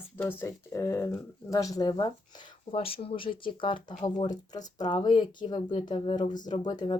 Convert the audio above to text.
Досить важлива у вашому житті. Карта говорить про справи, які ви будете зробити на.